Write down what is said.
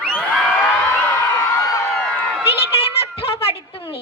दिली काय मग थोबाडीत तुम्ही?